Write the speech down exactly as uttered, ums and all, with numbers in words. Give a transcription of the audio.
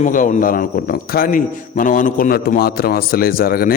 ఉండాలనుకుంటాం. కానీ మనం అనుకున్నట్టు మాత్రం అస్సలే జరగనే.